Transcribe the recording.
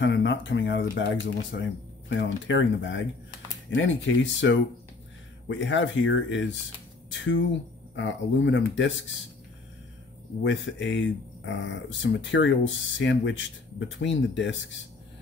Kind of not coming out of the bags unless I plan on tearing the bag. In any case, so what you have here is two aluminum discs with some materials sandwiched between the discs.